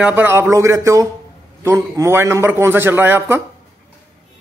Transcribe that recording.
यहाँ पर आप लोग रहते हो तो मोबाइल नंबर कौन सा चल रहा है आपका?